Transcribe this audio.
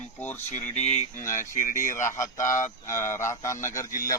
पूर, शिर्डी, राहता, राहता नगर जिल्हा.